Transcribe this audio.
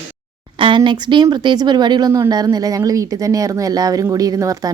And next ഡേയും പ്രത്യേകിച്ച് പരിപാടികളൊന്നും ഉണ്ടായിരുന്നില്ല. ഞങ്ങൾ വീട്ടിൽ തന്നെയായിരുന്നു എല്ലാവരും കൂടി ഇരുന്ന് വർത്താനം.